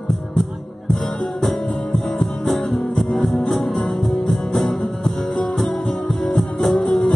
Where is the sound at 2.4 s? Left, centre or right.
Centre.